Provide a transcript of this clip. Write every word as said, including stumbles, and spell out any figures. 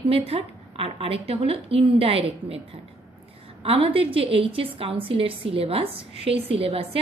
Method আর আরেকটা হলো indirect method. আমাদের যে এইচএস কাউন্সিলের সিলেবাস, সেই সিলেবাসে।